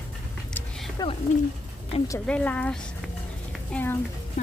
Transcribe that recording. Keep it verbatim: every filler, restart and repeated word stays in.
Pero bueno, miren, hay muchas velas. Um,